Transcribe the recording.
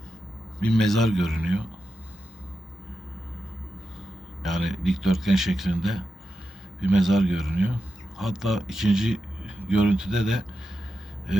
Bir mezar görünüyor. Yani dikdörtgen şeklinde bir mezar görünüyor. Hatta ikinci görüntüde de